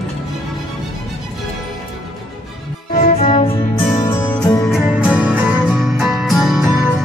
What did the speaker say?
(no speech)